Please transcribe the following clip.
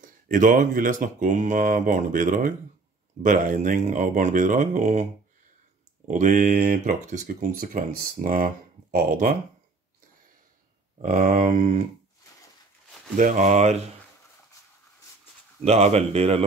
I dag vil jeg snakke om barnebidrag, beregning av barnebidrag og de praktiske konsekvensene av det. Det er veldig relevant.